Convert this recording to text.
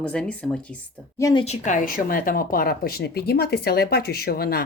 Ми замісимо тісто. Я не чекаю, що в мене там опара почне підніматися, але я бачу, що вона